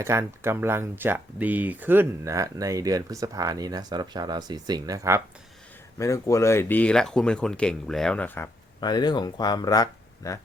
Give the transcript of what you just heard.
การกำลังจะดีขึ้นนะในเดือนพฤษภานี้นะสำหรับชาวราศีสิงห์นะครับ ไม่ต้องกลัวเลยดีและคุณเป็นคนเก่งอยู่แล้วนะครับ มาในเรื่องของความรักนะ